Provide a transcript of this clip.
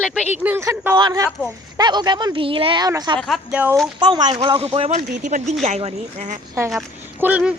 เร็จไปอีกหนึ่งขั้นตอนครับ ครับผม ได้โปเกมอนผีแล้วนะครับ นะครับเดี๋ยวเป้าหมายของเราคือโปเกมอนผีที่มันยิ่งใหญ่กว่านี้นะฮะ ใช่ครับ คุณ